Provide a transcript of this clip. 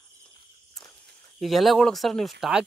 ಈಗ ಎಲೆಗಳಿಗೆ ಸರ್ ನೀವು ಸ್ಟಾಕ್.